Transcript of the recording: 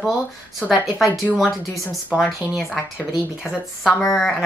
So that if I do want to do some spontaneous activity because it's summer and